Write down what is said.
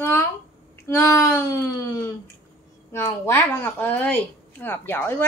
Ngon. Ngon. Ngon quá Bảo Ngọc ơi. Bảo Ngọc giỏi quá.